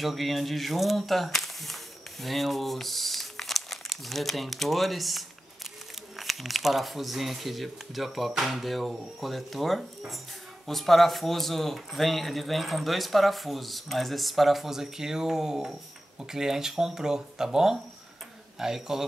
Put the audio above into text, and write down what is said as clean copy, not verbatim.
Joguinho de junta, vem os retentores, uns parafusinhos aqui para prender o coletor. Os parafusos, ele vem com dois parafusos, mas esses parafusos aqui o cliente comprou, tá bom? Aí